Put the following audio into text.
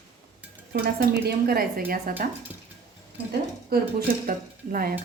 थोडासा मीडियम करायचा गॅस आता, नाहीतर करपू शकतात लाया.